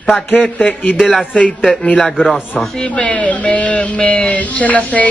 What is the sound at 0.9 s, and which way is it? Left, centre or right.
Speech, centre.